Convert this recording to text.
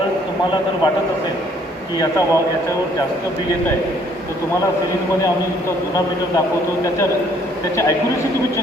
तुम्हाला जर वाटत असेल की याच्यावर जास्त बिल येत आहे, तर तुम्हाला सिरीजमध्ये आम्ही तुमचा जुना मीटर दाखवतो, त्याची ॲक्युरेसी तुम्ही चेक.